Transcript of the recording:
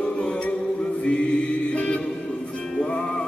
Reveal.